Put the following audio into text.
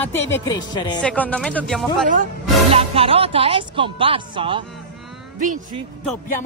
Deve crescere. Secondo me dobbiamo fare... La carota è scomparsa? Vinci, dobbiamo